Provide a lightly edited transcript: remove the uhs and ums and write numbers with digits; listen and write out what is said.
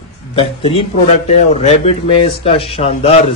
बेहतरीन प्रोडक्ट है और रैबिट में इसका शानदार।